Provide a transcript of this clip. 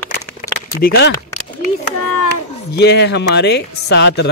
दिखा? जी सर। ये है हमारे 7 रंग।